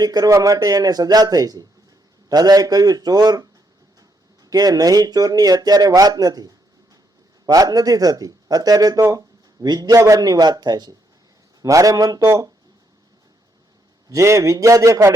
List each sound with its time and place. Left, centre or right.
0.0 s speech: right
4.4 s speech: right
9.6 s a man's voice: right
11.6 s speech: right
14.1 s a man's voice: right